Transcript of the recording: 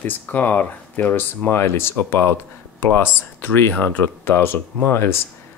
This car, there is mileage about plus 300,000 miles.